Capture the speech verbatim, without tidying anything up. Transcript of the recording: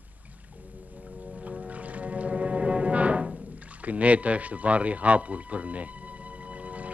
Këneta është varr i hapur për ne.